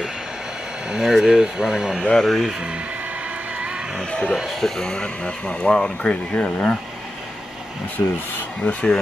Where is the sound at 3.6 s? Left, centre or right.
Right.